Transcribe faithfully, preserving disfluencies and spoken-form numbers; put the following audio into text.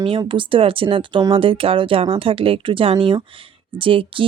আমিও বুঝতে পারছি না, তো তোমাদের কারো জানা থাকলে একটু জানিও যে কি।